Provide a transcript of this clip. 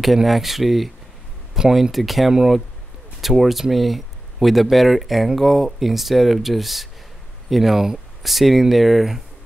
Can actually point the camera towards me with a better angle instead of just, you know, sitting there.